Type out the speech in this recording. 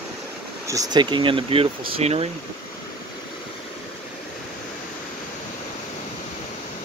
Just taking in the beautiful scenery.